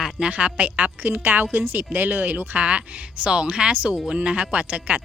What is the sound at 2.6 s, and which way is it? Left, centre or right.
Speech, right.